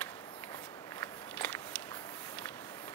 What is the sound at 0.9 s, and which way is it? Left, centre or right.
Walk, centre.